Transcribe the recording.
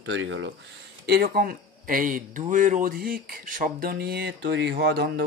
তৈরি হলো। এরকম এই দুয়ের অধিক শব্দ নিয়ে তৈরি হওয়া দ্বন্দ্ব।